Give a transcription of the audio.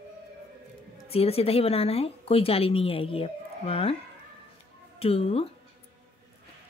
सीधा सीधा ही बनाना है, कोई जाली नहीं आएगी अब। 1 2।